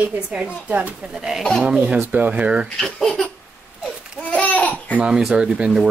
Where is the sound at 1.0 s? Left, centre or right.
Centre.